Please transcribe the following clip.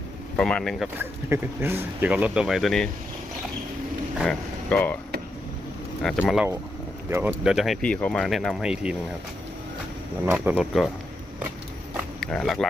ประมาณนึงครับ เกี่ยวกับรถตัวใหม่ตัวนี้ ก็ อาจจะมาเล่า เดี๋ยวจะให้พี่เขามาแนะนำให้อีกทีหนึ่งครับ แล้วนอกตัวรถก็ หลัก